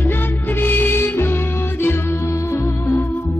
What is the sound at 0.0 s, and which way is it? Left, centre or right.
Music, left.